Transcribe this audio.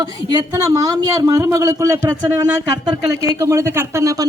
எத்தனை மாமியார் மருமகளுக்குள்ள பிரச்சனை வேணா கர்த்தர்களை கேட்கும் பொழுது கர்த்தர் என்ன